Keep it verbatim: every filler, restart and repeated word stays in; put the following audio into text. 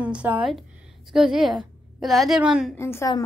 Inside. This goes here. But I did one inside my.